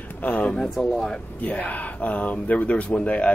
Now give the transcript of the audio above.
And that's a lot. Yeah. There was one day.